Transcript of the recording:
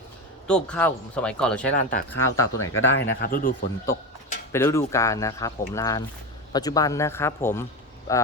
ตู้อบข้าวสมัยก่อนเราใช้ลานตากข้าวตากตัวไหนก็ได้นะครับฤดูฝนตกเป็นฤดูกาลนะครับผมลานปัจจุบันนะครับผม